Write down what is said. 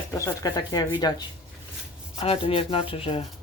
Troszeczkę takie widać, ale to nie znaczy, że